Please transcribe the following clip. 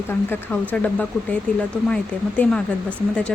कारण का खाऊचा डब्बा कुठे आहे तिला तो माहिती आहे, मग ते मागत बस. मग त्याच्या.